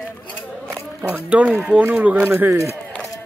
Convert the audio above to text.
Pakdon ponu lugane.